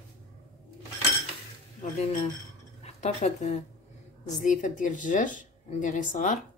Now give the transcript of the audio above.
غادي نحطها في هاد الزليفات ديال الدجاج، عندي غير صغار.